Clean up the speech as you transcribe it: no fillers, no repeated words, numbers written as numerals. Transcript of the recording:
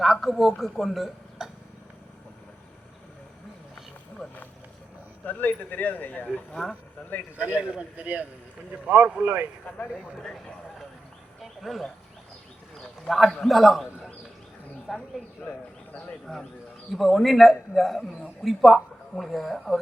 சாக்கு போக்கு கொண்டு சன்லைட்டு தெரியாதுங்க ஐயா. சன்லைட்டு தெரியாது. கொஞ்சம் பவர்ஃபுல்லாக வைங்க. இல்லை, யார் இருந்தாலும் இப்போ ஒன்றும் இல்லை. இந்த குறிப்பாக உங்களுக்கு அவர்.